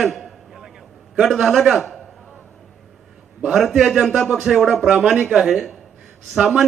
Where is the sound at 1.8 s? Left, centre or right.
Centre.